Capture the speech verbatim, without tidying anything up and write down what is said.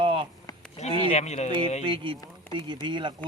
พี่สีแดงอยู่เลย ตีตีกี่ตีกี่ทีละกู